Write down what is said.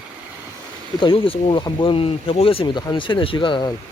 일단 여기서 오늘 한번 해보겠습니다. 한 3, 4시간.